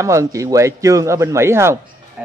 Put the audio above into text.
Cảm ơn chị Huệ Trương ở bên Mỹ không?